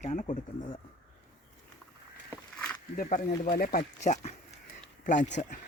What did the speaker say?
ആണ് കൊടുക്കുന്നത്. ഇത് പറഞ്ഞതുപോലെ പച്ച പ്ലാന്റ്സ്.